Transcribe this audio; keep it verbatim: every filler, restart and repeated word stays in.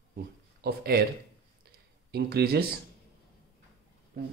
of air increases.